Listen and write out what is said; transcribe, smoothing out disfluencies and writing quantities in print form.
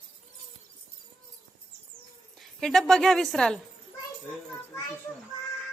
हे डब्बा घ्या विसराल.